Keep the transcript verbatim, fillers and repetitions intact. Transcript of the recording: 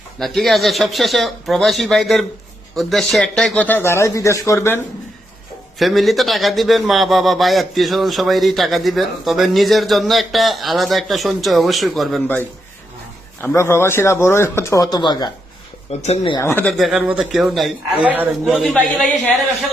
না, ঠিক আছে। সবশেষে প্রবাসী ভাইদের উদ্দেশ্যে একটাই কথা, যারাই বিদেশ করবেন ফ্যামিলিতে টাকা দিবেন, মা বাবা ভাই আত্মীয় স্বজন সবাইরই টাকা দিবেন, তবে নিজের জন্য একটা আলাদা একটা সঞ্চয় অবশ্যই করবেন ভাই। আমরা প্রবাসীরা বড়ই হতো হতবাগা, বুঝছেন নি? আমাদের দেখার মতো কেউ নাই। এই আর ভাই হারেন কোনোদিন বাইরে বাইরে শহরে ব্যবসা।